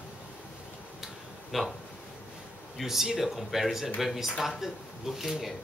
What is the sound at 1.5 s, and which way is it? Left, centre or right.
Speech, centre.